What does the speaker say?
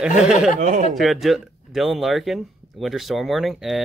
So we got Dylan Larkin, Winter Storm Warning, and.